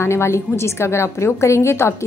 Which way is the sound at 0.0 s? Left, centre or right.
Left.